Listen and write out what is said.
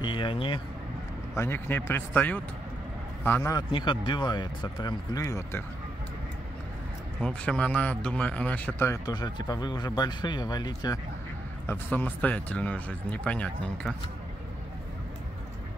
И они к ней пристают, а она от них отбивается, прям клюет их. В общем, она думает, она считает уже, типа, вы уже большие, валите в самостоятельную жизнь. Непонятненько.